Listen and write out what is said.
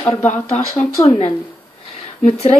14 طنا، 2 مترين.